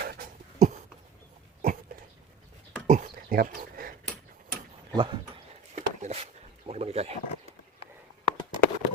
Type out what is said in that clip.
นี่ครับ เห็นปะ เดี๋ยวนะ มองให้เบิ่งใกล้ๆ